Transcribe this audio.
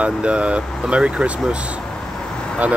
And a Merry Christmas and